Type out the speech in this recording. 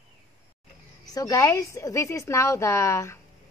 So guys, this is now the